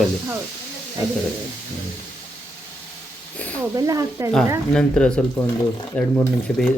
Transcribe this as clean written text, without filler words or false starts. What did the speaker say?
ಹೌದು. ಆ ಥರ. ಓ, ಬೆಲ್ಲ ಹಾಕ್ತಾ ಇದ್ದೀರಾ? ನಂತರ ಸ್ವಲ್ಪ ಒಂದು 2-3 ನಿಮಿಷ.